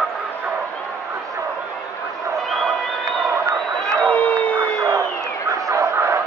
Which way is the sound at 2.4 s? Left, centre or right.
Centre.